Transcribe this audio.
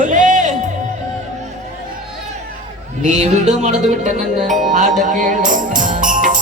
ನೀ ವಿಡಿಯೋ ಮಾಡೋದು ಬಿಟ್ಟ ನನ್ನ ಹಾಡ ಕೇಳ.